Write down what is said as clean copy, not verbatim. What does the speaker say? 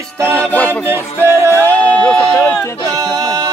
Estava me esperando.